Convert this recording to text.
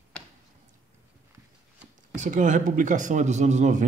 Isso aqui é uma republicação, é dos anos 90.